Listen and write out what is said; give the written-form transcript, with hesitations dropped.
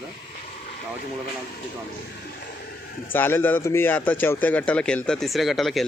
गावाच्या मुलाचं नाव देतो आम्ही. चालेल दादा, तुम्ही आता चौथ्या गटाला खेळता, तिसऱ्या गटाला खेळता.